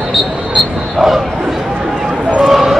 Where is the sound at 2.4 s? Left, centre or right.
Centre.